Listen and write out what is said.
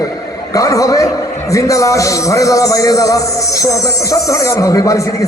গান হবে, জিন্দা লাশ, ঘরে জ্বালা বাইরে জ্বালা, সব ধরনের গান হবে। বাড়ি।